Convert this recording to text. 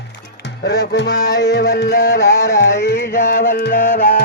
रखुमाई वल्लभा राईजा वल्लभा.